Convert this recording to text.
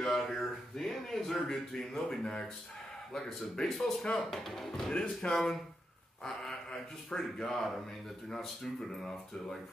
Got here? The Indians are a good team. They'll be next. Like I said, baseball's coming. It is coming. I just pray to God, I mean, that they're not stupid enough to, like,